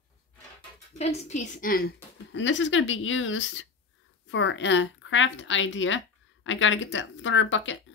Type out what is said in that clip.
Fence piece in. And this is going to be used for a craft idea. I got to get that flutter bucket.